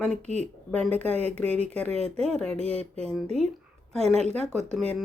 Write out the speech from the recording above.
మనకి బెండకాయ gravy curry అయితే రెడీ అయిపోయింది. ఫైనల్గా కొత్తిమీర.